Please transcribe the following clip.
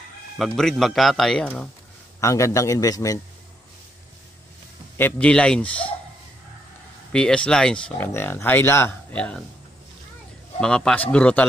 Mag-breed, magkatay, ano. Ang gandang investment. FG lines. PS lines, maganda yan. Hyla, yan. Mga fast grow talaga.